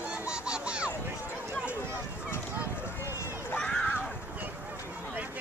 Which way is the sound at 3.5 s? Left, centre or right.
Centre.